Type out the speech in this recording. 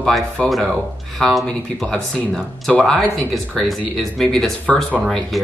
By photo, how many people have seen them. So what I think is crazy is maybe this first one right here.